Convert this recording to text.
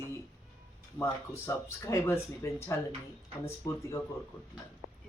మాకు సబ్స్క్రైబర్స్ని పెంచాలని మనస్ఫూర్తిగా కోరుకుంటున్నాను.